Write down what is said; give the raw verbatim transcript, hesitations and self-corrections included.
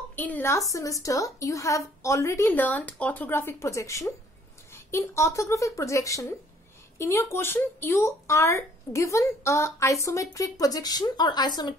In last semester, you have already learned orthographic projection. In orthographic projection, in your question you are given a isometric projection or isometric.